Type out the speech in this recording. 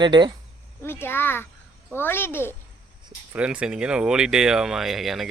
என்ன டே? இன்னைக்கா holiday. Friends, இன்றைக்கி என்ன ஹோலிடே ஆமா? எனக்கு.